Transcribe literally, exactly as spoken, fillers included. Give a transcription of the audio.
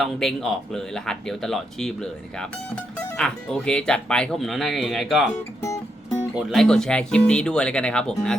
ต้องเด้งออกเลย รหัสเดียวตลอดชีพเลยนะครับ อ่ะโอเค จัดไปครับผมเนาะนะยังไงก็ กดไลค์กดแชร์คลิปนี้ด้วยแล้วกันนะครับผมนะ